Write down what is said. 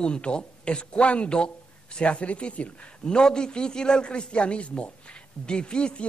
Punto es cuando se hace difícil. No difícil el cristianismo, difícil.